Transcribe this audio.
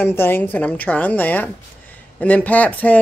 Things, and I'm trying that. And then Paps had